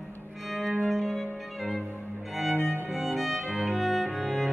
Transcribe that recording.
(no speech)